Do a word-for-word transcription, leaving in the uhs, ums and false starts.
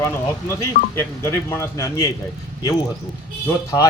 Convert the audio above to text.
હક નથી, એક ગરીબ માણસને અન્યાય થાય એવું હતું. જો થાય.